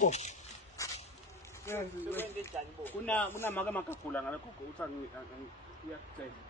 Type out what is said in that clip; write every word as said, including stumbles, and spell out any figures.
Sekwente njani bo? Kuna kunamake magagula ngale gogo uthi angi- angi- uyakucela.